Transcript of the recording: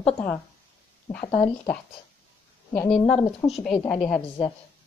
نحطها لتحت، يعني النار ما تكونش بعيدة عليها بزاف.